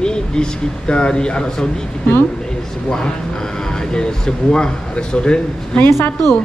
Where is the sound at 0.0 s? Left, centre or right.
Centre.